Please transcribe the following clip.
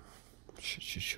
Shit.